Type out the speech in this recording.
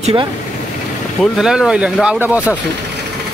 ଅଛି ବା, ଫୁଲ୍ ଥିଲା ବେଳେ ରହିଲାନି, ଆଉ ଗୋଟେ ବସ୍ ଆସୁ।